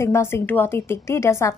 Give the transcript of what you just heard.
Masing-masing dua titik di Desa.